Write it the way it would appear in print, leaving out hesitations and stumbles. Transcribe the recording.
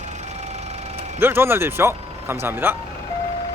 늘 좋은 날 되십시오. 감사합니다.